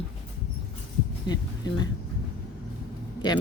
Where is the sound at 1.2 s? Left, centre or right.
Centre.